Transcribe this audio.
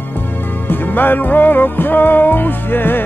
You might run across, yeah.